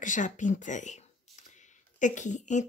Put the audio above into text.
Que já pintei. Aqui em